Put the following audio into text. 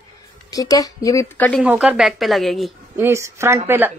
ठीक है, ये भी कटिंग होकर बैक पे लगेगी, इस फ्रंट पे।